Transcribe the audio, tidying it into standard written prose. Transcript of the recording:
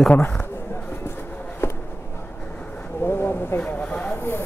देखो ना।